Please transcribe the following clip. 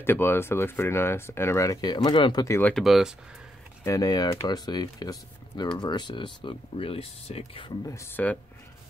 Electabuzz, that looks pretty nice, and Eradicate. I'm gonna go ahead and put the Electabuzz in a card sleeve because the reverses look really sick from this set.